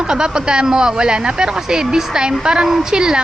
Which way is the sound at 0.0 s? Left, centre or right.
Centre.